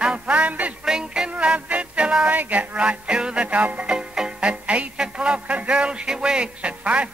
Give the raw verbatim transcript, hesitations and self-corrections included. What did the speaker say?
I'll climb this blinking ladder till I get right to the top. At eight o'clock a girl she wakes, at five.